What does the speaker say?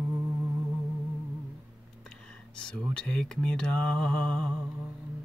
So take me down.